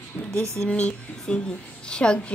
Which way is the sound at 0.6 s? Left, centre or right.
Left.